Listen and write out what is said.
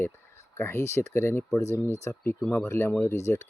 काही शेतकऱ्यांनी पडजमिनीचा पीक विमा भरल्यामुळे रिजेक्ट.